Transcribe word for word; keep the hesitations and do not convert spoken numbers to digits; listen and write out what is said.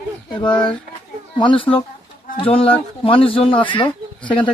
এবার মানুষ লোক জন লাখ মানুষজন আসলো সেখান থেকে।